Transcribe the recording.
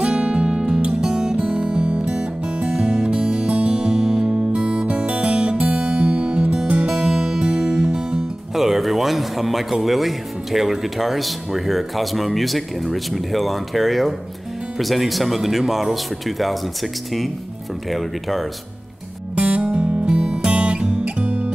Hello everyone, I'm Michael Lilly from Taylor Guitars. We're here at Cosmo Music in Richmond Hill, Ontario, presenting some of the new models for 2016 from Taylor Guitars.